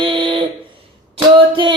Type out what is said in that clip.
ચોથે.